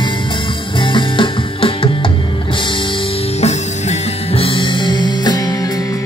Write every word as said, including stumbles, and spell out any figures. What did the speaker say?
Mungkin.